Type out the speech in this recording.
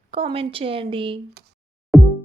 Comment చేయండి.